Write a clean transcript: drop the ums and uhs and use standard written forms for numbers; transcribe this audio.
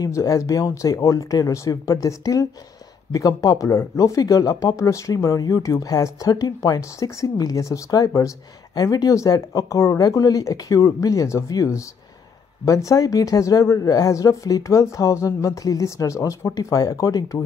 As Beyonce or Taylor Swift, but they still become popular. Lofi Girl, a popular streamer on YouTube, has 13.16 million subscribers and videos that occur regularly accrue millions of views. Bansai Beat has roughly 12,000 monthly listeners on Spotify, according to